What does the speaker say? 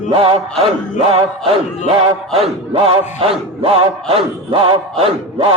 আল্লাহ আল্লাহ আল্লাহ আল্লাহ আল্লাহ আল্লাহ।